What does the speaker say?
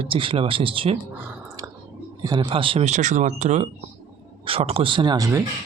ভিত্তিক সিলেবাস এসছে। এখানে ফার্স্ট সেমিস্টার শুধুমাত্র শর্ট কোশ্চেনে আসবে।